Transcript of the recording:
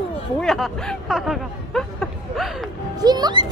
뭐야? 가가가.